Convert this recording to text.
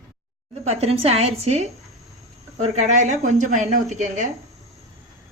வந்து 10 நிமிஷம் ஆயிடுச்சு. ஒரு கடாயில் கொஞ்சமாக எண்ணெய் ஊற்றிக்கங்க.